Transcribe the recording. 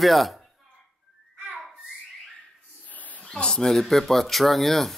Yeah. I smell the pepper strong, you know.